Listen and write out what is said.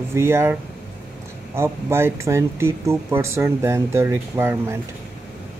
We are up by 22% than the requirement.